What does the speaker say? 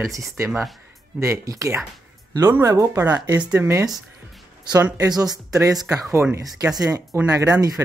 El sistema de IKEA. Lo nuevo para este mes son esos tres cajones que hacen una gran diferencia.